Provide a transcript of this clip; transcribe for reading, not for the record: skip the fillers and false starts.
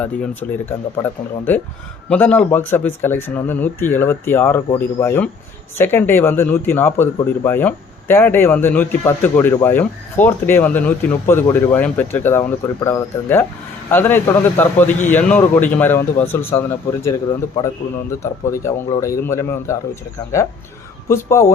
அதிகம்னு சொல்லியிருக்காங்க படக்குழு வந்து. முதல் நாள் box office collection வந்து 176 கோடி ரூபாயும், செகண்ட் டே வந்து 140 கோடி ரூபாயும், தேர்ட் டே வந்து 110 கோடி ரூபாயும், ஃபோர்த் டே வந்து 130 கோடி ரூபாயும் பெற்றிருக்கதா வந்து குறிப்பிடத்தக்கதுங்க. அதனைத் தொடர்ந்து தற்போதைக்கு 800 கோடிக்கு மேலே வந்து வசூல் சாதனை புரிஞ்சிருக்கிறது வந்து படக்குழு வந்து தற்போதைக்கு அவங்களோட இது மூலமே வந்து அறிவிச்சிருக்காங்க. புஷ்பா.